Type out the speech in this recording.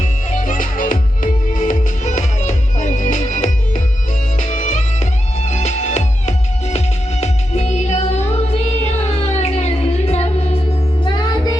నీలోని ఆనందం. నా.